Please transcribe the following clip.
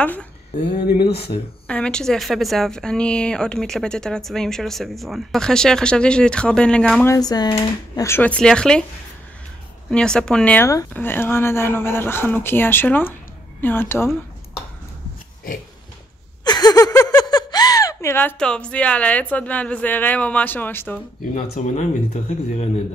אני מנסה. האמת שזה יפה בזהב, אני עוד מתלבטת על הצבעים של הסביבון. אחרי שחשבתי שזה יתחרבן לגמרי, זה איכשהו הצליח לי. אני עושה פה נר, וערן עדיין עובד על החנוכיה שלו. נראה טוב. נראה טוב, זה יהיה על העץ עוד מעט וזה יראה ממש ממש טוב. אם נעצום עיניים ונתרחק זה יראה נהדר.